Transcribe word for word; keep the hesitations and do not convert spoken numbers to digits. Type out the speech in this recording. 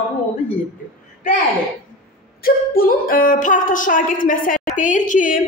Oldu yeddi. Bəli. Tıp bunun e, parta şagird məsələ deyir ki,